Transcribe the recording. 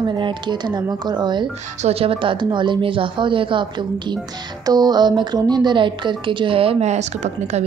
मैंने ऐड किया था नमक और ऑयल। सोचा बता दूँ, नॉलेज में इजाफ़ा हो जाएगा आप लोगों की। तो मैक्रोनी अंदर ऐड करके जो है मैं इसको पकने का।